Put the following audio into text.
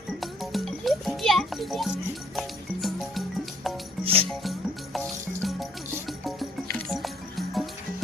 Yeah.